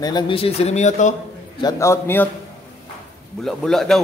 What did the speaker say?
Nay nag-message si Miyot to. Shout out Miyot. Bula-bula daw.